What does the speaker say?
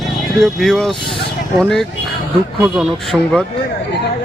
প্রিয় ভিউয়ার্স, অনেক দুঃখজনক সংবাদ।